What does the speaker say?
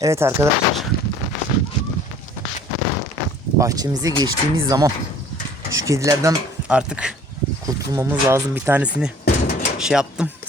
Evet arkadaşlar. Bahçemize geçtiğimiz zaman şu kedilerden artık kurtulmamız lazım. Bir tanesini şey yaptım.